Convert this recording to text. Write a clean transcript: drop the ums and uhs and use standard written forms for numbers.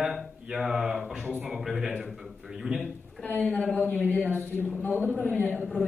Я пошел снова проверять этот юнит. В края на работния ми ден аз отидох отново да проверя.